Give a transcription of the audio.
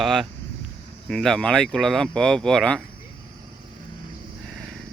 இந்த மலைக்குள்ளே தான் போக போகிறோம்.